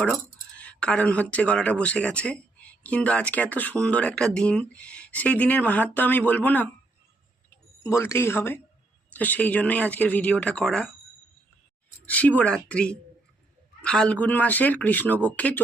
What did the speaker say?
করো, কারণ হচ্ছে গলাটা বসে গেছে। কিন্তু আজকে এত সুন্দর একটা দিন, সেই দিনের মাহাত্ম্য আমি বলবো না, বলতেই হবে। তো সেই জন্যই আজকের ভিডিওটা করা। শিবরাত্রি ফাল্গুন মাসের কৃষ্ণপক্ষে।